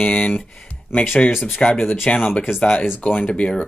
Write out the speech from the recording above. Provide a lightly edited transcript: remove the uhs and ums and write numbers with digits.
And make sure you're subscribed to the channel because that is going to be a